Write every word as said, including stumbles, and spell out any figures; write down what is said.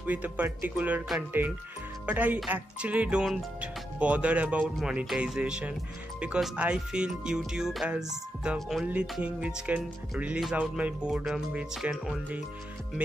With a particular content, but I actually don't bother about monetization because I feel YouTube as the only thing which can release out my boredom, which can only